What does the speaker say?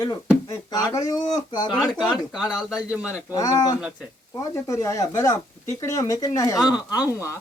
પેલું એ કાગળિયું. કાગળિયું. Card card card હાલતા જજે, મને કોમ લાગશે. કોણ જતો રહ્યો? આયા બધા ટીકડીઓ મેકીને નાખી. આ હું આ.